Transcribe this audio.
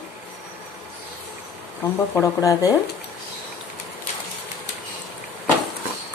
ரொம்ப போடக்கூடாது.